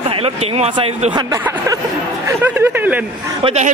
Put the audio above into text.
ถ่ายรถเก๋งมอไซค์ดูฮันด้า เล่นว่าจะให้